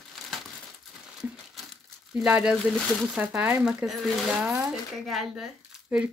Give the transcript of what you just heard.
Dilara hazırlıklı bu sefer makasıyla. Evet, şaka geldi.